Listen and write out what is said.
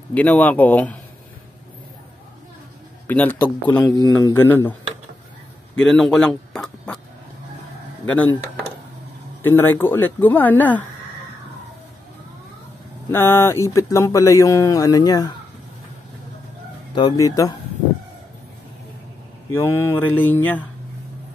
Ginawa ko, pinaltog ko lang ng ganun, no. Ginanon ko lang, pak, pak. Ganun. Tinry ko ulit, gumana. Naipit lang pala yung ano niya. Tawag dito, yung relay niya.